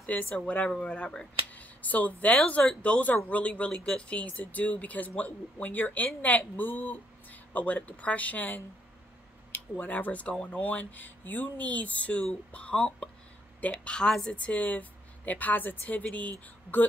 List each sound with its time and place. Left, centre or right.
0.0 s speech: left
1.5 s a sound: left
2.8 s speech: left
13.9 s speech: centre
14.3 s speech: left